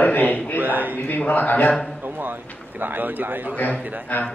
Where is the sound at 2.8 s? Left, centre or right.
Right.